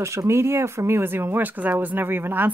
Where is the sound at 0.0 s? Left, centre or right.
Right.